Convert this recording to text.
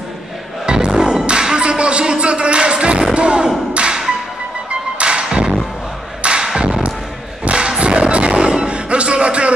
Vrei să mă ajut să trăiesc? Tu! Ești ăla care